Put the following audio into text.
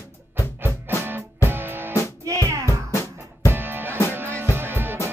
Yeah! That's a nice.